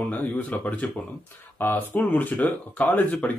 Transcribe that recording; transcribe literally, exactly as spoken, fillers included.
பொண்ணு, யூஎஸ்ல படிச்ச பொண்ணு, ஸ்கூல் முடிச்சுட்டு காலேஜ் படிக்க.